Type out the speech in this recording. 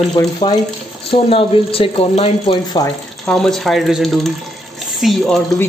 1.5. So now we'll check on 9.5, how much hydrogen do we see or do we